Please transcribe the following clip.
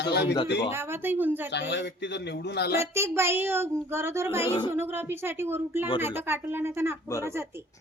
होऊन जाते बा. गावातही होऊन जाते. चांगला व्यक्ती जर निवडून आला. प्रत्येक बाई, गरोदर बाई सोनोग्राफीसाठी वरुडला नाही तर काटोला नाही तर नागपूरला जाते.